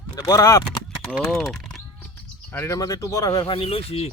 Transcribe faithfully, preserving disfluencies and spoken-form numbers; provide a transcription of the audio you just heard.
এটা বরফ। ও। আর এটার মধ্যে একটু বরফের পানি লইছি।